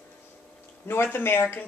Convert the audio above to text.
North American.